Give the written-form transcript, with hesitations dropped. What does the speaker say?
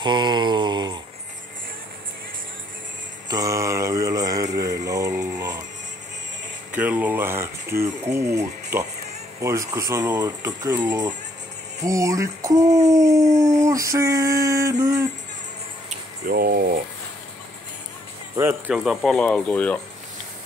Täällä vielä hereillä ollaan. Kello lähestyy 6. Voisiko sanoa, että kello on 5:30 nyt? Joo. Retkeltä palailtu ja